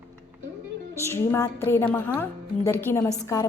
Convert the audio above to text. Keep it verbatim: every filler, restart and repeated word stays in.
శ్రీమాత్రే నమః. అందరికీ నమస్కారం.